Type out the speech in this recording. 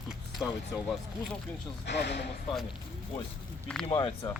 Тут ставиться у вас кузов, він ще в складеному стані. Ось, підіймаються.